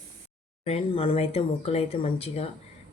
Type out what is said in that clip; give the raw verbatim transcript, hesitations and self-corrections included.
Friend, మనమైతే ముక్కలు అయితే మంచిగా.